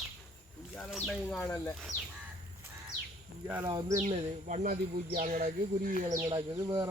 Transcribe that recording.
இந்தியாவில் ஒன்றையும் காணல. இந்தியாவில் வந்து என்னது வண்ணாத்தி பூச்சி அங்கே கிடக்கு, குருவிகளும் கிடக்குது. வேறு.